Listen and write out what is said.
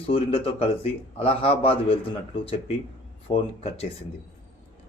సూర్యులతో కలిసి అలహాబాద్ వెళ్తున్నట్లు చెప్పి ఫోన్ కట్ చేసింది.